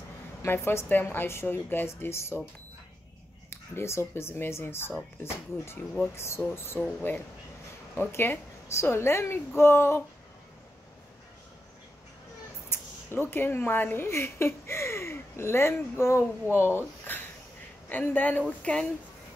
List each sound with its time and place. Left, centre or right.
0.5 s a woman's voice: left
3.4 s a woman's voice: left
6.1 s a woman's voice: left
12.6 s a woman's voice: left; by 18.9 s centre